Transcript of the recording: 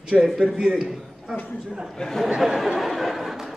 Cioè, per dire... Ah, scusa.